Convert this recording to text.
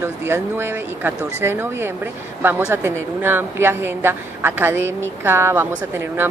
Los días 9 y 14 de noviembre vamos a tener una amplia agenda académica, vamos a tener una